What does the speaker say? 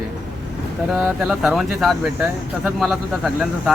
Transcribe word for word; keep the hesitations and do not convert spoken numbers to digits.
तर त्याला सर्वांची साथ भेटत आहे, तसंच मला सुद्धा सगळ्यांचा साथ.